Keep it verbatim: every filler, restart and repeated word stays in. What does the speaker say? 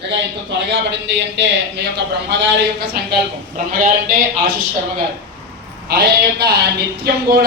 చక్కగా ఇంత త్వరగా పడింది అంటే మీ యొక్క బ్రహ్మగారి యొక్క సంకల్పం. బ్రహ్మగారు అంటే ఆశిష్ శర్మ గారు. ఆయన యొక్క నిత్యం కూడా.